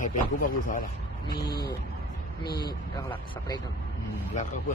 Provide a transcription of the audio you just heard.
ใครเป็นคู่ปล้ำคู่ซ้อมล่ะ มีหลักๆสักเล็กครับ แล้วก็เพื่อ